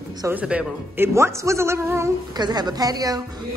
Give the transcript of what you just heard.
So it's a bedroom. It once was a living room because it have a patio.